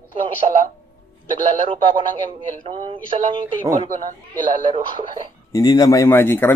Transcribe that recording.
Nung isa lang. Naglalaro pa ako ng ML. Nung isa lang yung table ko nun, nilalaro ko. Hindi na ma-imagine.